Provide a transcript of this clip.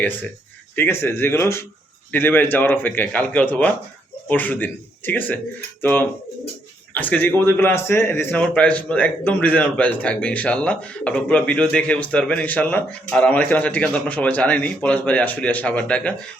গেছে, ঠিক আছে, যেগুলো ডেলিভারি যাওয়ার অপেক্ষায় কালকে অথবা পরশু দিন, ঠিক আছে। তো আজকে যে কবুতরগুলো আছে রিজনেবল প্রাইস, একদম রিজনেবল প্রাইস থাকবে ইনশাআল্লাহ। আপনার পুরো ভিডিও দেখে বুঝতে পারবেন ইনশাআল্লাহ। আর আমার এখানে আসার ঠিকানা আপনারা সবাই জানেনই, পলাশবাড়ি, আশুলিয়া, সাভার, ঢাকা।